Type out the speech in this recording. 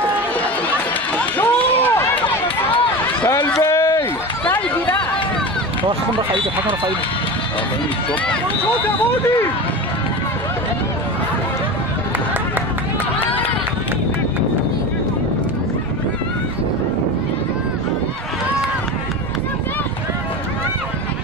سلبي. سلبي بقى. هو الحكم رفع ايده، الحكم رفع ايده. شوط يا بودي.